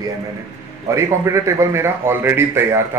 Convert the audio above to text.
लिया है मैंने। और ये कंप्यूटर टेबल मेरा ऑलरेडी तैयार था।